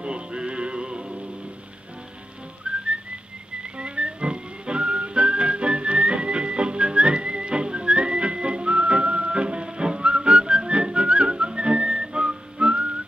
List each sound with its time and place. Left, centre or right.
0.0 s music: right
2.6 s whistling: right
3.7 s music: right
9.7 s whistling: right